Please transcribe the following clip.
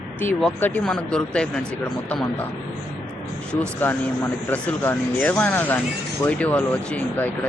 ప్రతి ఒక్కటి మనకు దొరుకుతాయి ఫ్రెండ్స్ ఇక్కడ మొత్తం అంతా. షూస్ కానీ మనకి డ్రెస్సులు కానీ ఏవైనా కానీ కువైటీ వాళ్ళు వచ్చి ఇంకా ఇక్కడ.